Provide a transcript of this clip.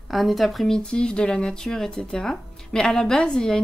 Un état primitif de la nature, etc. Mais à la base, il y a une